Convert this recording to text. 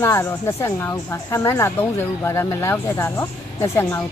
သားကတော့ 25 ဦးပါ။ ခန့်မှန်းတာ 30 ဦးပါ။ ဒါပေမဲ့ လာရောက်တက်တာတော့ 25 ဦး။